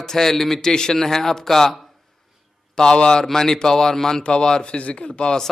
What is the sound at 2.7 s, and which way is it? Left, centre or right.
Speech, left.